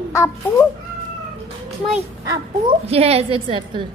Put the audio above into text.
Apple? My apple? Yes, it's apple.